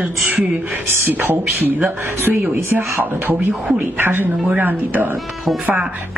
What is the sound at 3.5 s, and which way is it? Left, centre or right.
Speech, right.